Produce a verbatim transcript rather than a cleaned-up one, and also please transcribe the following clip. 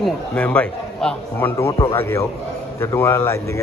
Moom. Mais Mbaye. Waaw. Man du ma toog ak yow te du ma la laaj li.